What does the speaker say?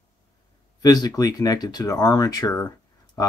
physically connected to the armature.